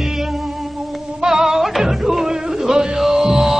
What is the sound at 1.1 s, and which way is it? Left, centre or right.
Music, centre.